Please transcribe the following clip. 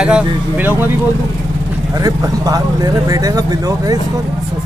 Blog में भी बोल दूँ। अरे मेरे बेटे का ब्लॉग है, इसको।